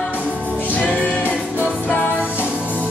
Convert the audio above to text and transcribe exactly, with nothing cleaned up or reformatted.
Wszystko stać.